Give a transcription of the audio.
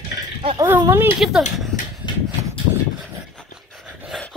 Let me get the.